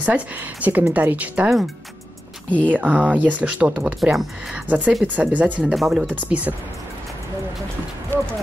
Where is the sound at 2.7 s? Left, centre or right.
Right.